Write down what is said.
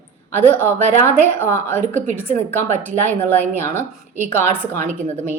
അത് വരാതെ അവർക്ക് പിടിച്ചു നിൽക്കാൻ പറ്റില്ല എന്നുള്ളത് തന്നെയാണ് ഈ കാർഡ്സ് കാണിക്കുന്നത്.